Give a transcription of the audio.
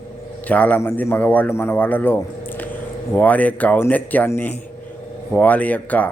చాలామంది మగవాళ్ళు మన వాళ్ళలో వారి యొక్క ఔన్నత్యాన్ని, వారి యొక్క.